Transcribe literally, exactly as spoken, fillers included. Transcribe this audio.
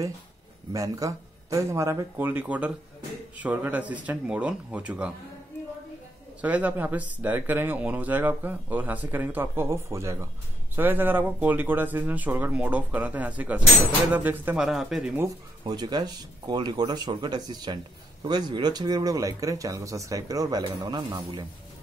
Man का। तो guys हमारा यहाँ पे call recorder shortcut assistant mode on हो चुका। सो गाइस आप यहाँ पे डायरेक्ट करेंगे ऑन हो जाएगा आपका, और यहाँ से करेंगे तो आपका ऑफ हो जाएगा। सो गाइस अगर आपको call recorder assistant shortcut mode off करना है तो यहाँ से कर सकते हैं। तो गाइस आप देख सकते हैं हमारा यहाँ पे रिमूव हो चुका है call recorder shortcut assistant. तो गाइस वीडियो अच्छी लगी वीडियो को लाइक करें, चैनल को सब्सक्राइब करें और बेल आइकन दबाना ना भूलें।